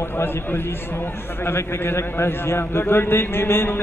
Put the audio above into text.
En troisième position avec la casaque Magyar de Golden du Maine.